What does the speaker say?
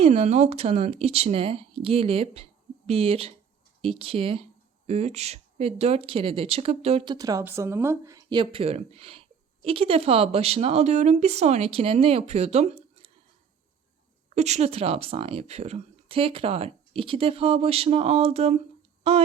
Aynı noktanın içine gelip 1, 2, 3 ve 4 kere de çıkıp dörtlü trabzanımı yapıyorum. 2 defa başına alıyorum. Bir sonrakine ne yapıyordum? Üçlü trabzan yapıyorum. Tekrar 2 defa başına aldım.